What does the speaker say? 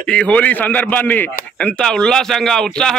ఈ హోలీ సందర్భాన్ని ఎంత ఉల్లాసంగా ఉత్సాహంగా.